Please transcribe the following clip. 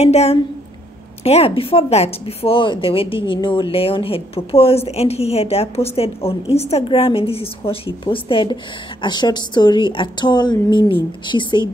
And yeah, before that, before the wedding, you know, Leon had proposed and he had posted on Instagram, and this is what he posted: a short story, a tall meaning. She said.